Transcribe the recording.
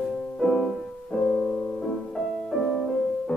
(no speech)